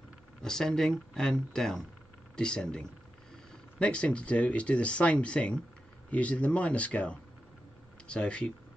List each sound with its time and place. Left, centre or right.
0.4 s speech: centre
3.8 s speech: centre